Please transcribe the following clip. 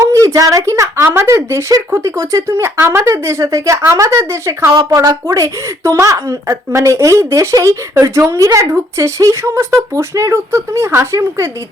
জঙ্গি যারা কিনা আমাদের দেশের ক্ষতি করছে, তুমি আমাদের দেশে থেকে আমাদের দেশে খাওয়া পড়া করে তোমার মানে এই দেশেই জঙ্গিরা ঢুকছে, সেই সমস্ত প্রশ্নের উত্তর তুমি হাসি মুখে দিচ্ছ।